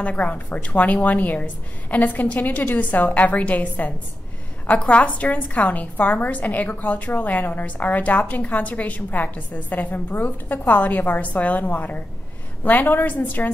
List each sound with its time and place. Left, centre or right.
0.0 s a woman's voice: centre